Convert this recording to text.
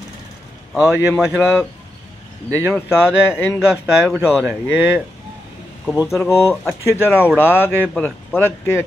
और ये माशाल्लाह डिजन उस्ताद है, इनका स्टाइल कुछ और है। ये कबूतर को अच्छी तरह उड़ा के परख के।